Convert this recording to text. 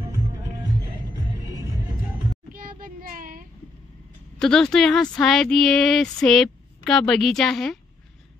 क्या बन रहा है? तो दोस्तों यहाँ शायद ये सेब का बगीचा है।